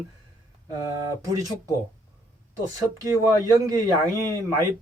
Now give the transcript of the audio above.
불이 죽고 또 습기와 연기 양이 많이.